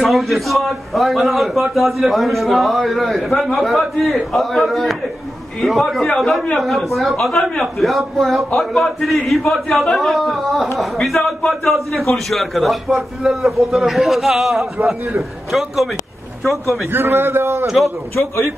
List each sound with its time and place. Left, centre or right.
0.0 s a man's voice: centre
16.9 s a man's voice: right
17.6 s a man's voice: centre
18.1 s a man's voice: left